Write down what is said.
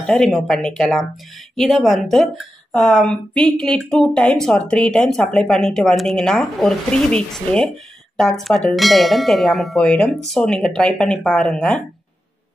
Remove பண்ணிக்கலாம். இதை வந்து weekly 2 times or 3 times apply பண்ணிட்டு வந்தீங்கன்னா ஒரு 3 வீக்ஸ்லேயே டார்க் ஸ்பாட் இருந்த இடம் தெரியாமல் போயிடும். ஸோ நீங்கள் ட்ரை பண்ணி பாருங்கள்.